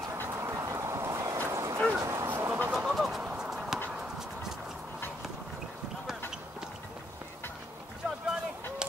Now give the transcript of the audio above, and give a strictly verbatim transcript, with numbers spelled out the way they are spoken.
Go, go, go, go, go, go. Good job, Johnny.